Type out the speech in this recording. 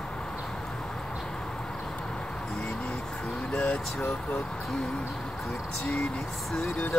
皮肉なジョーク口にする。